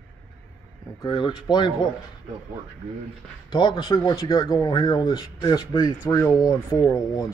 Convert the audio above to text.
Okay, let's explain what stuff works good. Talk us through what you got going on here on this SB 301 401.